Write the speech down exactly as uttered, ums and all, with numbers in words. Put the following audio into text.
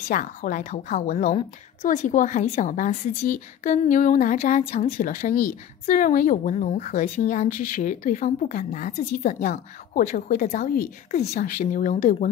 下，后来投靠文龙，做起过海小巴司机，跟牛荣哪吒抢起了生意，自认为有文龙和新义安支持，对方不敢拿自己怎样。霍车辉的遭遇更像是牛荣对文。